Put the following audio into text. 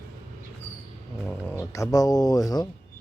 다바오에서.